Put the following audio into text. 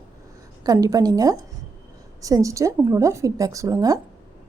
கண்டிப்பாக நீங்கள் செஞ்சுட்டு உங்களோட ஃபீட்பேக் சொல்லுங்கள்.